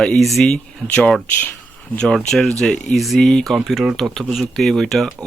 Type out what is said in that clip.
Easy জর্জের যে easy computer তথ্য প্রযুক্তি, এই বইটা।